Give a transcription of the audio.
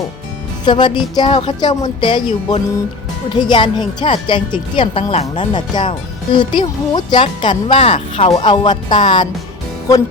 สวัสดีเจ้า ข้าเจ้ามนแต๊อยู่บนอุทยานแห่งชาติแจงเจียงเจี้ยมตังหลังนั้นนะเจ้า หรือตี้ฮู้จักกั๋นว่าเขาอวตาร คน